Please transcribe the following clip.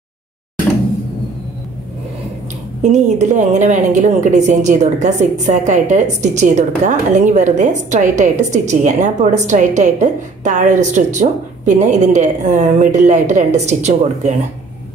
ഇനി ഇതിൽ എങ്ങനെ വേണമെങ്കിലും നിങ്ങൾക്ക് ഡിസൈൻ ചെയ്ത് കൊടുക്കുക. സിക്സാക്ക് ആയിട്ട് സ്റ്റിച്ച് ചെയ്ത് കൊടുക്കുക, അല്ലെങ്കിൽ വെറുതെ സ്ട്രൈറ്റ് ആയിട്ട് സ്റ്റിച്ച് ചെയ്യുക. ഞാൻ ഇപ്പോൾ ഇവിടെ സ്ട്രൈറ്റ് ആയിട്ട് താഴെ ഒരു സ്റ്റിച്ചും പിന്നെ ഇതിന്റെ മിഡിലായിട്ട് രണ്ട് സ്റ്റിച്ചും കൊടുക്കുകയാണ്.